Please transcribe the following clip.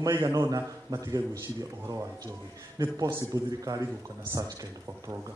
Maigana ũna matige gwĩciria ũhoro wa njohi. Nĩ possible thirikari gũka na such kind of a program.